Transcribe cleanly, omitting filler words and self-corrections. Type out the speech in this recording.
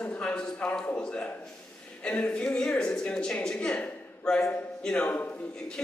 Times as powerful as that. And in a few years, it's going to change again, right? You know,